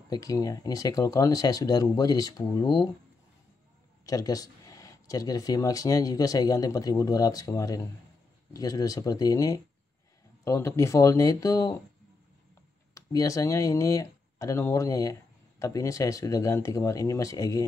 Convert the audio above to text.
Packingnya ini saya kalau count saya sudah rubah jadi 10. Charger Vmax nya juga saya ganti 4200 kemarin. Jika sudah seperti ini, kalau untuk defaultnya itu biasanya ini ada nomornya ya, tapi ini saya sudah ganti kemarin, ini masih EG.